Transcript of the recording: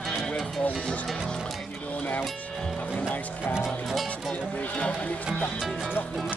Way forward is buying your own house, having a nice car, lots of holidays, and it's not.